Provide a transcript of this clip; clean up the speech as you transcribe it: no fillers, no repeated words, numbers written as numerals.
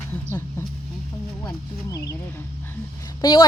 ให้พ่อใหญ่อ้วนตื้มให้ก็ได้ดอก พ่อใหญ่อ้วน